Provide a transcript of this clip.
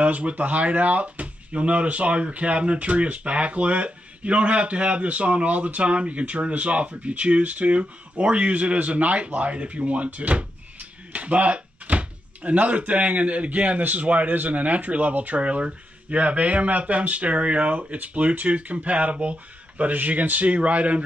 Does with the Hideout, you'll notice all your cabinetry is backlit. You don't have to have this on all the time. You can turn this off if you choose to, or use it as a night light if you want to. But another thing, and again, this is why it isn't an entry-level trailer, you have AM/FM stereo. It's Bluetooth compatible, but as you can see right under